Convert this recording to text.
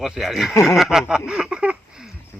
ก็เสียดิ